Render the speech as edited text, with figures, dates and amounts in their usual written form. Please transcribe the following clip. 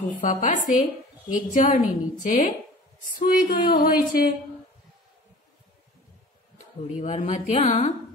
ગુફા પાસે એક ઝાડની નીચે સૂઈ ગયો હોય છે. થોડી વારમાં ત્યાં